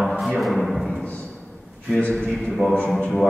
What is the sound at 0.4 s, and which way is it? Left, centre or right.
Timpani, centre.